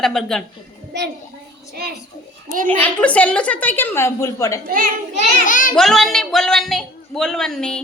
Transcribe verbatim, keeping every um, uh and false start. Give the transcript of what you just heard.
બરાબર ગણ. આટલું સહેલું છે તોય કેમ ભૂલ પડે? બોલવાનું નહીં, બોલવાનું નહીં, બોલવાનું નહીં.